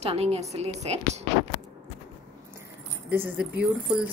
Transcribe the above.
Stunning SLA set. This is the beautiful